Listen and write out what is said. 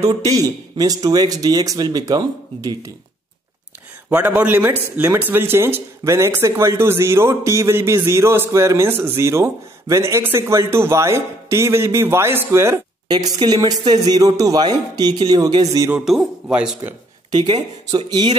To t means 2x dx will become dt. What about limits? Limits will change. When x equal to 0, t will be 0 square means 0. When x equal to y, t will be y square. X की limits थे 0 to y, t के लिए हो गए 0 to y square. ठीक है, सो e।